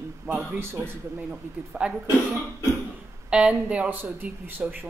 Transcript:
wild resources but may not be good for agriculture. And they are also deeply social.